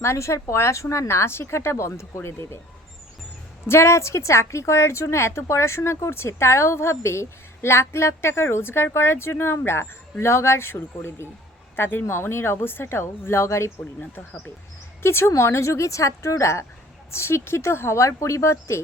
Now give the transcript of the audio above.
মানুষ আর পড়াশোনা না শেখাটা বন্ধ করে দেবে। যারা আজকে চাকরি করার জন্য এত পড়াশোনা করছে, তারাও ভাববে লাখ লাখ টাকা রোজগার করার জন্য আমরা ভ্লগার শুরু করে দিই। তাদের মনের অবস্থাটাও ভ্লগারে পরিণত হবে। কিছু মনোযোগী ছাত্ররা শিক্ষিত হওয়ার পরিবর্তে।